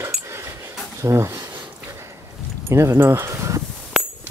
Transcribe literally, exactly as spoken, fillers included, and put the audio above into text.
So you never know.